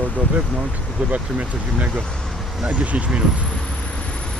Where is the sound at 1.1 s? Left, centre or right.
Right.